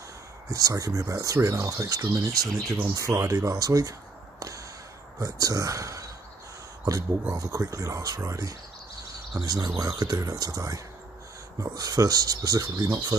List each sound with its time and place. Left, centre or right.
0.5 s speech: right
2.9 s speech: right
5.2 s speech: right
9.3 s speech: right